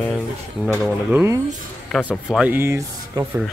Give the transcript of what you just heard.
And another one of those. Got some FlyEase. Go for